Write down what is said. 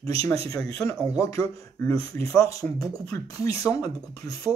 De chez Massey Ferguson, on voit que les phares sont beaucoup plus puissants et beaucoup plus forts.